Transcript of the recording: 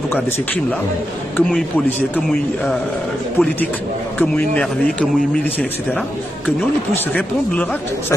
Tout cas de ces crimes là, que muy policier, que muy politique, que muy nervi, que muy milicien, et cetera, que ñooñu puissent répondre de leur acte.